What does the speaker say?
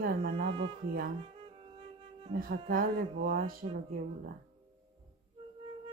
כאלמנה בוכייה, מחכה לבואה של הגאולה.